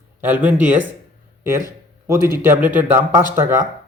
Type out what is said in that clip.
Alben DS এর প্রতিটি ট্যাবলেটের দাম 5 টাকা।